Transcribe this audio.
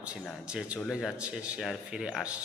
না, যে চলে যাচ্ছে সে আর ফিরে আসছে।